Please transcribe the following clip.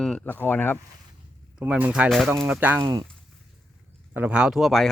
ละครนะครับ ทุกมันเมืองไทยเลยต้องรับจ้าง ตัดมะพร้าวทั่วไป